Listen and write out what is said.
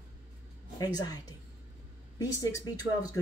Anxiety. B6, B12 is good.